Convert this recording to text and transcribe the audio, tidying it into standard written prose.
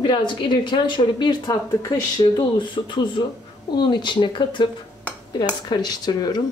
Birazcık erirken şöyle bir tatlı kaşığı dolusu tuzu unun içine katıp biraz karıştırıyorum.